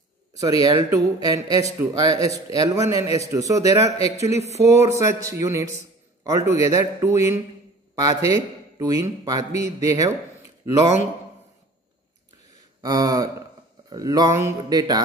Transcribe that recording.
Sorry, L2 and S2, L1 and S2. So there are actually four such units altogether, two in path A, two in path B. They have long data.